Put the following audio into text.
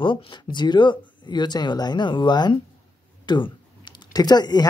हो, 0 यो चाहिँ होला हैन, 1 2, ठिक छ।